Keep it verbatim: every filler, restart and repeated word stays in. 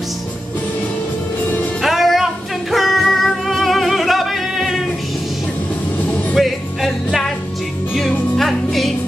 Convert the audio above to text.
Are often curdled rubbish with a lad, you and me.